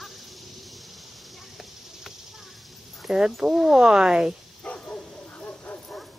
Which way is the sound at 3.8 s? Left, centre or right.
Centre.